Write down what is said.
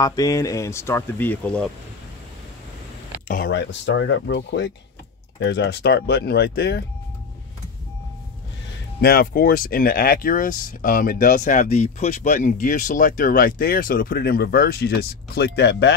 Hop in and start the vehicle up. All right, let's start it up real quick. There's our start button right there. Now, of course, in the Acurus, it does have the push button gear selector right there. So to put it in reverse, you just click that back.